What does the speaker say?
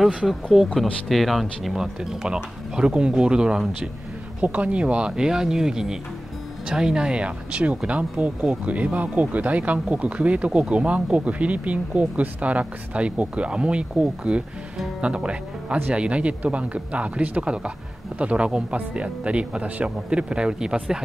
ルフ航空の指定ラウンジにもなってるのかな、ファルコンゴールドラウンジ。他にはエアニューギニ、チャイナエア、中国南方航空、エバー航空、大韓航空、クウェート航空、オマーン航空、フィリピン航空、スターラックス、タイ航空、アモイ航空、なんだこれ、アジアユナイテッドバンク、あ、クレジットカードか。あとはドラゴンパスであったり、私は持ってるプライオリティパスで。